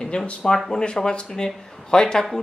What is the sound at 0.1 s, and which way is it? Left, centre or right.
Speech, left.